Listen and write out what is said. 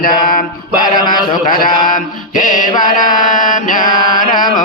परमसुखदां केवलं ज्ञानम.